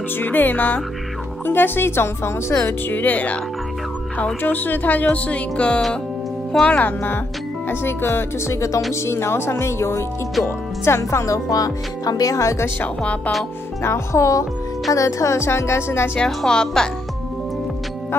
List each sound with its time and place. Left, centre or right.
0.2 s a woman's voice: left
7.6 s speech: left
12.8 s a woman's voice: centre
13.8 s speech: left
16.2 s a woman's voice: centre